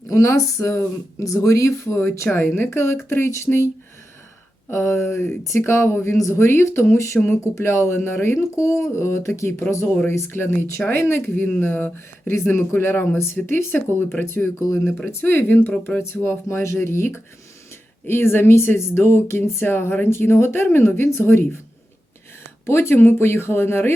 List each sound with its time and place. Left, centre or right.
0.1 s speech: left
4.7 s speech: left
11.6 s speech: left
22.6 s speech: left